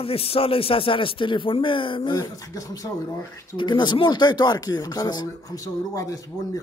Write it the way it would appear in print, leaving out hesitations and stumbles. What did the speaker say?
Di ṣṣala yesɛa s tilifun, mi tḥeggas 5 euro. Teggen-as multa i Turki. 5 euro, wa d isbunni.